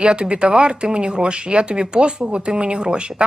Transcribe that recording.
Я тобі товар, ти мені гроші, я тобі послугу, ти мені гроші.